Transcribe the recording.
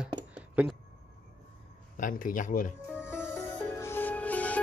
Vĩnh. Đây, mình thử nhạc luôn này.